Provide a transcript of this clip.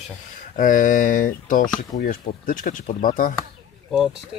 To szykujesz pod tyczkę czy pod bata? Pod